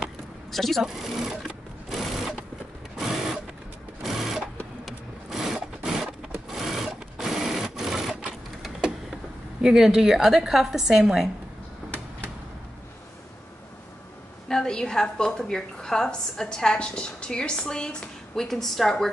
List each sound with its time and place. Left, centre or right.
0.5 s a woman's voice: centre
1.3 s sewing machine: centre
1.9 s sewing machine: centre
4.0 s sewing machine: centre
4.8 s vehicle: centre
6.5 s sewing machine: centre
8.2 s printer: centre
9.6 s a woman's voice: centre
14.5 s a woman's voice: centre